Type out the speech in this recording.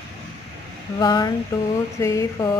1 2 3 4.